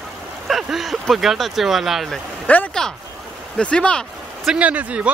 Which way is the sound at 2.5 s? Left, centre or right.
Left.